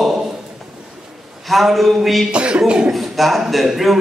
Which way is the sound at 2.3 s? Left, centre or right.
Centre.